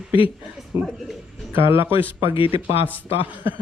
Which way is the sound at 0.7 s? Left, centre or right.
Right.